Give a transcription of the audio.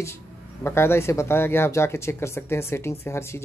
बाकायदा इसे बताया गया, आप जाके चेक कर सकते हैं सेटिंग से हर चीज़।